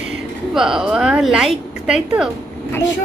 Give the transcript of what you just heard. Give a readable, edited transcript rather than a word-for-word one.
বাবা, লাইক, তাই তো?